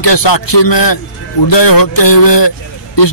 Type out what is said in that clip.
के साक्षी में उदय होते हुए इस।